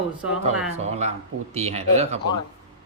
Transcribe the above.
2 ล่าง 92 ล่าง ปู่ตีให้แล้วเด้อครับผม